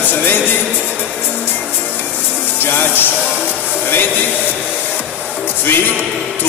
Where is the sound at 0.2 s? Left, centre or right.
Left.